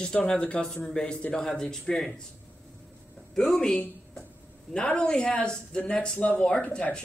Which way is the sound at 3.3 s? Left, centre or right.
Centre.